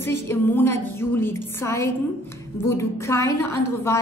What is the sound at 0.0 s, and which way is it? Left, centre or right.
A woman's voice, centre.